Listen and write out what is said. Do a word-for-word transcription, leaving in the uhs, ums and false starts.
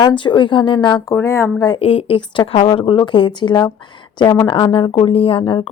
Lunch ওইখানে না করে আমরা এই এক্সট্রা খাবারগুলো খেয়েছিলাম, যেমন আনারকলি, আনার।